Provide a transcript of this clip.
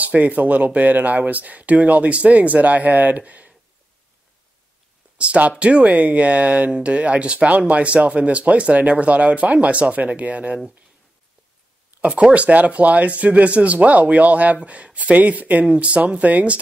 faith a little bit, and I was doing all these things that I had stopped doing, and I just found myself in this place that I never thought I would find myself in again. And of course, that applies to this as well. We all have faith in some things.